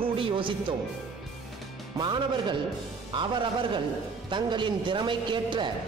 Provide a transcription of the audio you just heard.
கூடி யோசித்தோம். மாணவர்கள் அவரவர்கள் தங்களின் திறமைக்கேற்ற.